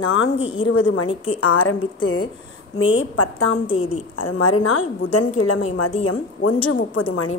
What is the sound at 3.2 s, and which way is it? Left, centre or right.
Speech, left.